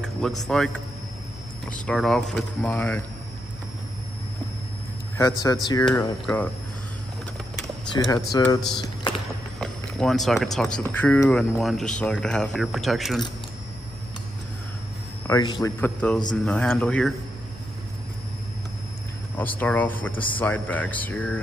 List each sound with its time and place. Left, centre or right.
0.2 s a man's voice: centre
1.7 s a man's voice: centre
5.1 s a man's voice: centre
7.9 s a man's voice: centre
8.7 s a sound: centre
9.6 s a man's voice: centre
15.2 s a man's voice: centre
19.6 s a man's voice: centre